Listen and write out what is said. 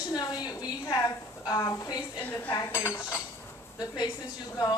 Additionally, we have placed in the package the places you go.